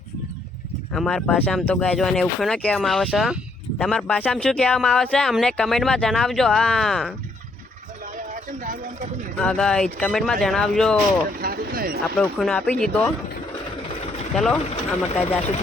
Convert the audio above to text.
અમારા ભાષામાં તો ગાય જોવાને ઉખેણો કહેવામાં આવે છે. તમારા ભાષામાં શું કહેવામાં આવે છે, અમને કમેન્ટમાં જણાવજો. હા ગાઈઝ, કમેન્ટમાં જણાવજો. આપણે ઉખેણો આપી દીધો. ચલો, આમાં કાંઈ જાશું.